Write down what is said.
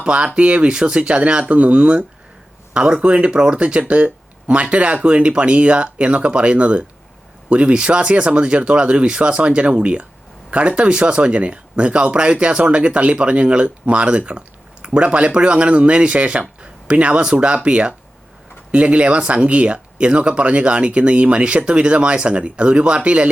പാർട്ടിയെ വിശ്വസിച്ച് അതിനകത്ത് നിന്ന് അവർക്ക് വേണ്ടി പ്രവർത്തിച്ചിട്ട് മറ്റൊരാൾക്ക് വേണ്ടി പണിയുക എന്നൊക്കെ പറയുന്നത് ഒരു വിശ്വാസിയെ സംബന്ധിച്ചിടത്തോളം അതൊരു വിശ്വാസവഞ്ചന കൂടിയാണ്, കടുത്ത വിശ്വാസവഞ്ചനയാണ്. നിങ്ങൾക്ക് അഭിപ്രായ വ്യത്യാസം ഉണ്ടെങ്കിൽ തള്ളി പറഞ്ഞ് നിങ്ങൾ മാറി നിൽക്കണം. ഇവിടെ പലപ്പോഴും അങ്ങനെ നിന്നതിന് ശേഷം പിന്നെ അവൻ സുഡാപ്പിയ ഇല്ലെങ്കിൽ അവൻ സംഘിയ എന്നൊക്കെ പറഞ്ഞ് കാണിക്കുന്ന ഈ മനുഷ്യത്വ വിരുദ്ധമായ സംഗതി അതൊരു പാർട്ടിയിലല്ല.